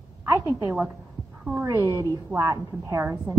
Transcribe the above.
I think they look pretty flat in comparison.